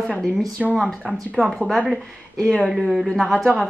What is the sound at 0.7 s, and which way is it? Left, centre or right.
Speech, centre.